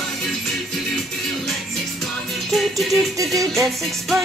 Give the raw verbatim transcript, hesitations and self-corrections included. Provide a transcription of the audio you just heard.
Do, do, do, do, do, let's explore.